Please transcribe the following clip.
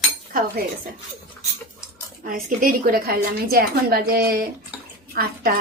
খাওয়া হয়ে গেছে। আর আজকে দেরি করে খাইলাম, এই যে এখন বাজে 8টা।